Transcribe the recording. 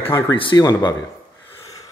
Concrete ceiling above you.